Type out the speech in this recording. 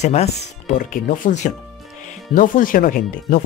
Más porque no funcionó. No funcionó, gente. No.